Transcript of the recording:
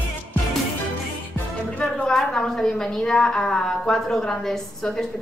En primer lugar, damos la bienvenida a cuatro grandes socios que